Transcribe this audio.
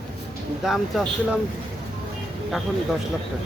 দাম চাচ্ছিলাম এখন 10 লাখ টাকা।